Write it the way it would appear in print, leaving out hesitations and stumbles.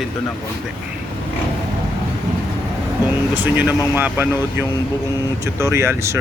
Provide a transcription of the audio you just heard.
Ito ng konti. Kung gusto nyo namang mapanood yung buong tutorial,